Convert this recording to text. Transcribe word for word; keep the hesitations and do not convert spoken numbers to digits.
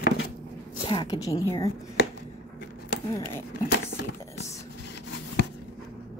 Packaging here. All right, let's see this.